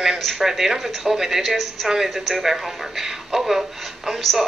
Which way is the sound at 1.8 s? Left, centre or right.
Centre.